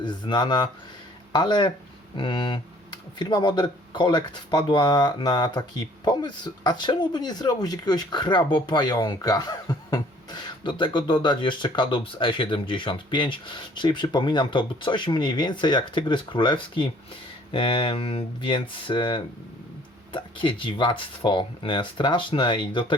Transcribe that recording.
Znana, ale firma Model Collect wpadła na taki pomysł, a czemu by nie zrobić jakiegoś krabopająka? Do tego dodać jeszcze kadłub z E75, czyli przypominam, to coś mniej więcej jak Tygrys Królewski, więc takie dziwactwo straszne i do tego.